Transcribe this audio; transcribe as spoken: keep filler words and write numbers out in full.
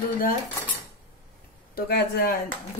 दुधात तो गाजर.